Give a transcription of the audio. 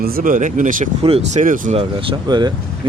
Böyle güneşe seriyorsunuz arkadaşlar. Böyle.